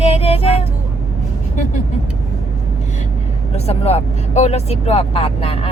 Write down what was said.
เด้เด้ รถสำรอบโอ้รถ10ล้อปาดหน้า